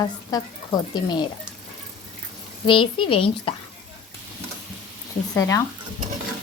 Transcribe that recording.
కాస్త కొత్తిమీర వేసి వేయించుతా. చూసారా?